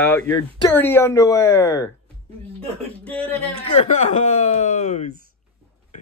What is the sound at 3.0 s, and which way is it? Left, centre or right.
Speech, centre.